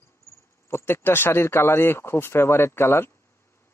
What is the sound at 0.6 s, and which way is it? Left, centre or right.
A man's voice, left.